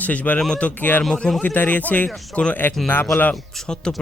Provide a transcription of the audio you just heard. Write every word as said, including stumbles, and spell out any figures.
শেষবারের মতো কেয়ার মুখোমুখি দাঁড়িয়েছে কোনো এক না বলা সত্য।